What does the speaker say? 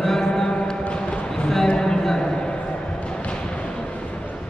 Красном Исаев Хамзат.